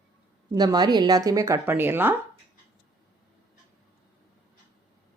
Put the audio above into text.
இந்த மாதிரி எல்லாத்தையுமே கட் பண்ணிடலாம்.